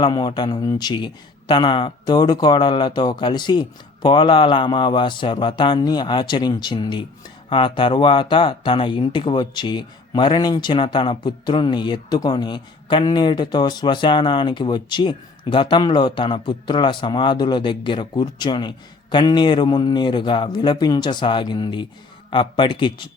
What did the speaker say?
మూటను ఉంచి తన తోడుకోడళ్లతో కలిసి పోలాల అమావాస్య వ్రతాన్ని ఆచరించింది. ఆ తరువాత తన ఇంటికి వచ్చి మరణించిన తన పుత్రుణ్ణి ఎత్తుకొని కన్నీటితో శ్మశానానికి వచ్చి గతంలో తన పుత్రుల సమాధుల దగ్గర కూర్చొని కన్నీరు మున్నీరుగా విలపించసాగింది. అప్పటికి.